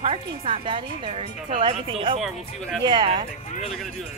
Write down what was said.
Parking's not bad either until everything. So far, we'll see what happens. Yeah. You know they're gonna do.